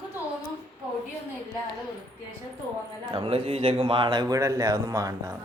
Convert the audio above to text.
തോന്നും പൊടിയൊന്നും ഇല്ല, നല്ല വൃത്തിയാ. പക്ഷെ തോന്നലാണ്. നമ്മൾ വിചാരിക്കും വാടക വീടല്ലേ, അതൊന്നും വേണ്ട.